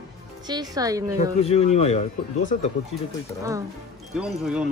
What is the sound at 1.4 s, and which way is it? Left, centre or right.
Speech, left.